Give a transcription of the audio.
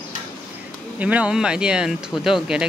有没有让我们买点土豆给那？